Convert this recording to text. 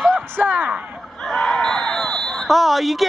Fuck's that? Oh, you get.